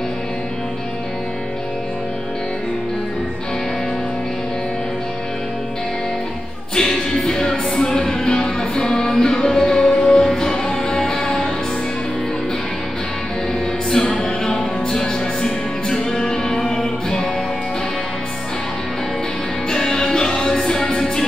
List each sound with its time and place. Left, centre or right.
6.7 s music: centre
13.8 s music: centre
19.7 s music: centre